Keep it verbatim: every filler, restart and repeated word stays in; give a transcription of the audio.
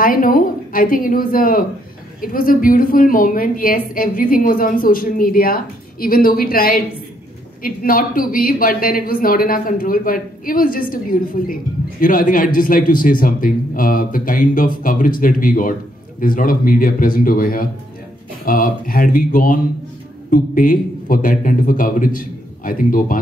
I know. I think it was a it was a beautiful moment. Yes, everything was on social media, even though we tried it not to be, but then it was not in our control. But it was just a beautiful day. You know, I think I'd just like to say something. Uh, the kind of coverage that we got, there's a lot of media present over here. Uh, had we gone to pay for that kind of a coverage, I think दो पाँच.